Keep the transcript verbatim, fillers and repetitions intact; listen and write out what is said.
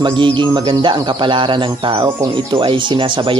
Magiging maganda ang kapalaran ng tao kung ito ay sinasabayan.